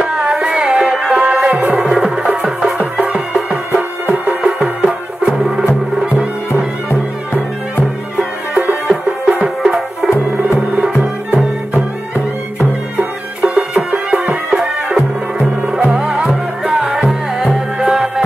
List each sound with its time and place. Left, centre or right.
0.0 s music: centre
6.9 s music: left
8.2 s music: right
9.6 s music: centre
12.9 s music: centre